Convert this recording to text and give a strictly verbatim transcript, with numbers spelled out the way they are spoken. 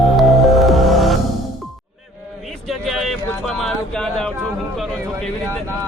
વીસ જગ્યાએ પૂછવામાં આવ્યું, ક્યાં જાઓ છો, શું કરો છો, કેવી રીતે.